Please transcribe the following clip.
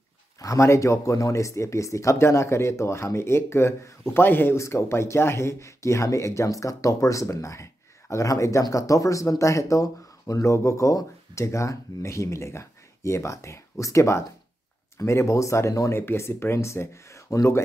हमारे जॉब को non APSC कब्जा ना करे तो हमें एक उपाय है। उसका उपाय क्या है कि हमें एग्जाम्स का टॉपर्स बनना है। अगर हम एग्जाम का टॉपर्स बनता है तो उन लोगों को जगह नहीं मिलेगा, ये बात है। उसके बाद मेरे बहुत सारे non APSC friends हैं, उन लोग।